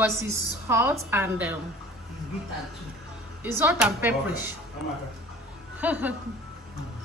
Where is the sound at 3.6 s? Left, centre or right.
Centre.